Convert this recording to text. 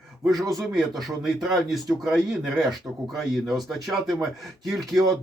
Ви ж розумієте, що нейтральність України, решток України, означатиме тільки одне.